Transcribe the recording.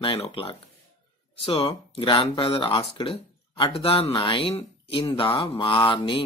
9 o'clock. So grandfather asked, at the 9 in the morning.